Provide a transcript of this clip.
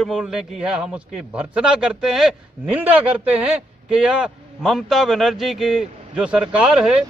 तृणमूल ने की है। हम उसकी भर्त्सना करते हैं, निंदा करते हैं कि यह ममता बनर्जी की जो सरकार है।